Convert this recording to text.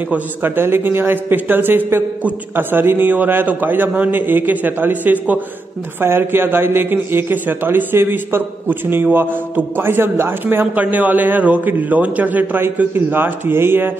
कोशिश करते हैं, लेकिन यहाँ इस पिस्टल से इस पे कुछ असर ही नहीं हो रहा है। तो गाइस अब हमने AK-47 से इसको फायर किया गाइस, लेकिन AK-47 से भी इस पर कुछ नहीं हुआ। तो गाइस अब लास्ट में हम करने वाले हैं रॉकेट लॉन्चर से ट्राई, क्योंकि लास्ट यही है।